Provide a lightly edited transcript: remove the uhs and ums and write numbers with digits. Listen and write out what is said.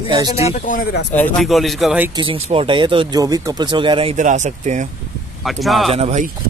SD college का भाई kissing spot है ये, तो जो भी कपल्स वगैरह इधर आ सकते हैं। अच्छा। तुम आ जाना भाई।